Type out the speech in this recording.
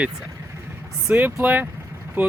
Сипле по